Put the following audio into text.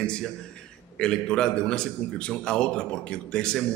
Electoral de una circunscripción a otra porque usted se